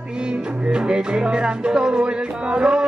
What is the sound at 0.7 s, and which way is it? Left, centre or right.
Music, right.